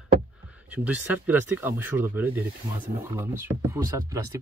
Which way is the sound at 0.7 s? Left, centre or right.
Centre.